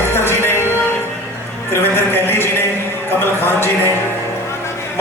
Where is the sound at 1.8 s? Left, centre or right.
Left.